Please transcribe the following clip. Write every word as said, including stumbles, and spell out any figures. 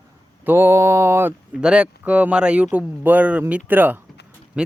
તો દરેક મારા યુટ્યુબર મિત્ર.